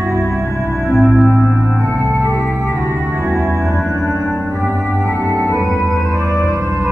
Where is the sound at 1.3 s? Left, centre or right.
Right.